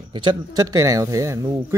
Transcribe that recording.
Cái chất chất cây này nó thế này, nu.